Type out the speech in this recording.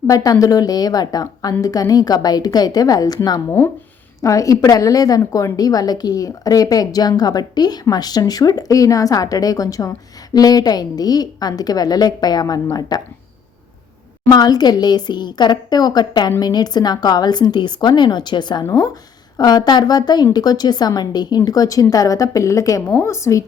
But అందులో లేవట. అందుకని ఇక బయటకు అయితే వెళ్తున్నాము. ఇప్పుడు వెళ్ళలేదనుకోండి, వాళ్ళకి రేపే ఎగ్జామ్ కాబట్టి must and should. ఈయన సాటర్డే కొంచెం లేట్ అయింది, అందుకే వెళ్ళలేకపోయామన్నమాట. మాల్కి వెళ్ళేసి కరెక్ట్ ఒక 10 మినిట్స్ నాకు కావాల్సింది తీసుకొని నేను వచ్చేసాను. తర్వాత ఇంటికి వచ్చేసామండి. ఇంటికి వచ్చిన తర్వాత పిల్లలకేమో స్వీట్.